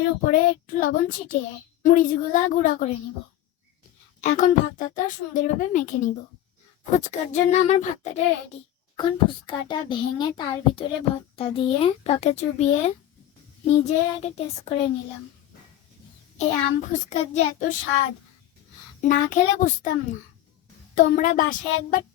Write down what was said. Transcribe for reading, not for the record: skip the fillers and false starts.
এর উপরে একটু লবণ ছিটিয়ে মরিচগুলা গুঁড়া করে নিব। এখন ভর্তাটা সুন্দরভাবে মেখে নিব। ফুচকার জন্য আমার ভর্তাটা রেডি। এখন ফুচকাটা ভেঙে তার ভিতরে ভর্তা দিয়ে টকে চুবিয়ে নিজে আগে টেস্ট করে নিলাম। এই আম ফুচকার যে এত স্বাদ, না খেলে বুঝতাম না। তোমরা বাসায় একবার।